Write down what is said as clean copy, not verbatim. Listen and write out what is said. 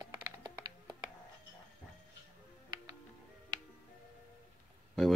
Wait,